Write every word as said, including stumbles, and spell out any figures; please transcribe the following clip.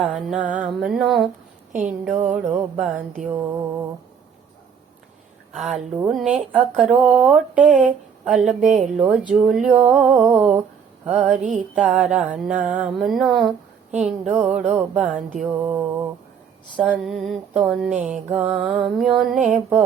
નામનો હિંડોળો બાંધ્યો. આલુને અખરોટે અલબેલો ઝૂલ્યો, હરી તારા નામનો હિંડોળો બાંધ્યો. સંતોને ગમ્યો ને.